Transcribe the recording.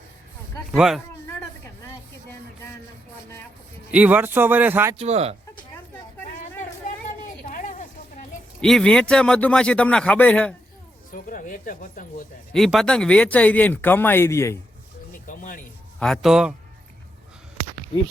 ઈ વર્ષો વરે સાચવ. ઈ વેચે મધુમાછી, તમને ખબર છે? છોકરા વેચે પતંગ હોતા. ઈ પતંગ વેચાઈ દે ને કમાઈ દે. એમની કમાણી. હા તો ઈ.